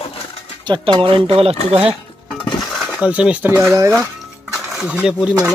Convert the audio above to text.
चट्टा हमारा ईंटों का लग चुका है, कल से मिस्त्री आ जाएगा, इसलिए पूरी मेहनत।